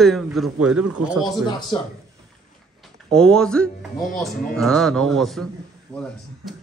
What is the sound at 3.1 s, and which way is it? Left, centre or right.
A man's voice, centre.